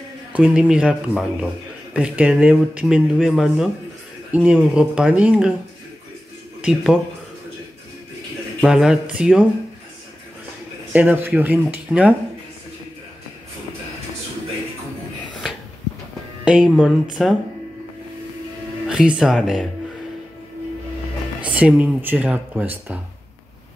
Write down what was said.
Quindi mi raccomando, perché le ultime due vanno in Europa League, tipo la Lazio e la Fiorentina e il Monza risale se vincerà questa.